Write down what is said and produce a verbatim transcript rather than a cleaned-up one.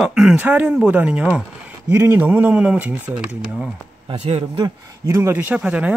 사륜보다는요, 이륜이 너무너무너무 재밌어요. 이륜이요. 아세요, 여러분들? 이륜 가지고 시합하잖아요.